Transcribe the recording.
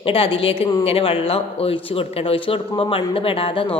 എന്നിട്ട് അതിലേക്ക് ഇങ്ങനെ വെള്ളം ഒഴിച്ച് കൊടുക്കണം. ഒഴിച്ച് കൊടുക്കുമ്പോൾ മണ്ണ് പെടാതെ.